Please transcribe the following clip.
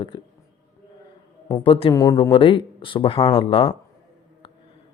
33 முறை சுபஹானல்லாஹ்.